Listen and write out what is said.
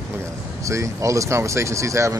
Look at him. See, all this conversations he's having.